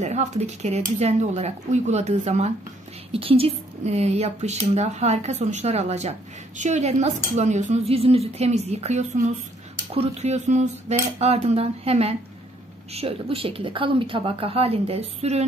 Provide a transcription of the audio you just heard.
Haftada iki kere düzenli olarak uyguladığı zaman ikinci yapışında harika sonuçlar alacak. Şöyle nasıl kullanıyorsunuz? Yüzünüzü temiz yıkıyorsunuz, kurutuyorsunuz ve ardından hemen şöyle bu şekilde kalın bir tabaka halinde sürün.